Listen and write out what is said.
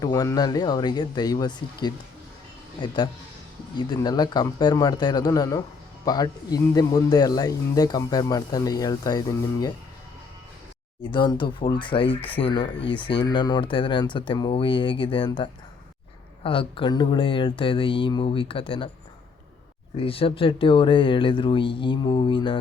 1ನಲ್ಲಿ ಅವರಿಗೆ ದೈವ ಸಿಕ್ಕಿದ್ದು, ಆಯಿತಾ? ಇದನ್ನೆಲ್ಲ ಕಂಪೇರ್ ಮಾಡ್ತಾ ಇರೋದು ನಾನು ಪಾರ್ಟ್ ಹಿಂದೆ ಮುಂದೆ ಎಲ್ಲ ಹಿಂದೆ ಕಂಪೇರ್ ಮಾಡ್ತಾನೆ ಹೇಳ್ತಾ ಇದ್ದೀನಿ ನಿಮಗೆ. ಇದಂತೂ ಫುಲ್ ಸೈಕ್ ಸೀನು. ಈ ಸೀನ್ನ ನೋಡ್ತಾ ಇದ್ರೆ ಅನಿಸುತ್ತೆ ಮೂವಿ ಹೇಗಿದೆ ಅಂತ. ಆ ಕಣ್ಣುಗಳೇ ಹೇಳ್ತಾ ಇದೆ ಈ ಮೂವಿ ಕತೆನ. ರಿಷಬ್ ಶೆಟ್ಟಿ ಅವರೇ ಹೇಳಿದರು ಈ ಮೂವಿನ.